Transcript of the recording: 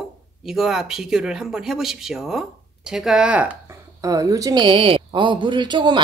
이거와 비교를 한번 해보십시오. 제가 요즘에 물을 조금